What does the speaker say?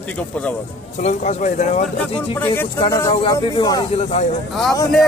के ऊपर रहा। चलो विकास भाई धन्यवाद। अजीत जी के कुछ कहना चाहोगे? आप भी भिवानी जिले से आए हो। आपने।